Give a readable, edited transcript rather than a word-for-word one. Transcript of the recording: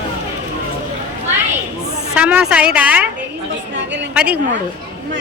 సమోసా 5 10కి 3.